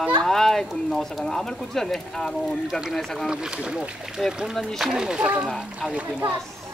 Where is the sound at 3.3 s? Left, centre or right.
Centre.